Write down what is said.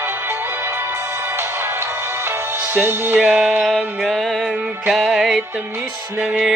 Sadyang ang kay tamis ng